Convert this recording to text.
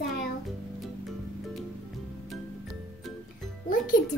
Style. Look at